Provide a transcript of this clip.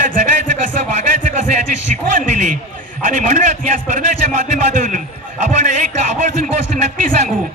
जगायचं कसं, वागायचं कसं याची शिकवण दिली. आणि म्हणूनच या स्पर्धेच्या माध्यमातून आपण एक आवर्जून गोष्ट नक्की सांगू.